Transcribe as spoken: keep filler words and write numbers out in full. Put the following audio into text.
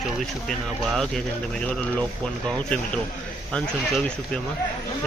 ચોવીસ રૂપિયાના ભાવ થયા છે. અને તમે જો, લોકવન ઘઉં છે મિત્રો, પાંચસો ચોવીસ રૂપિયામાં.